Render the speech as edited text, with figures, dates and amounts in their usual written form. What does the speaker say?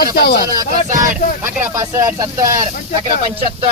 11 60, 11 65, 70, 11 75.